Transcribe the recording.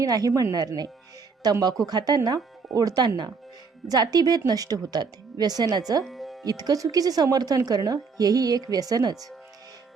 नाही म्हणणार नाही. तंबाखू खाताना, ओढताना जातीभेद नष्ट होतात. व्यसनाचं इतकं चुकीचं समर्थन करणं हेही एक व्यसनच.